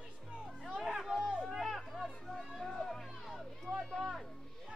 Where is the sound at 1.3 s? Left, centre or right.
Right.